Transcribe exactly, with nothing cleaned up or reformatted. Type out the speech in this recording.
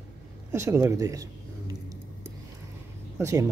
Let's have a look at this. Let's see how